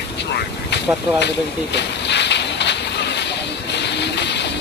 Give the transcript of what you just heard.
4 agad ang ticket.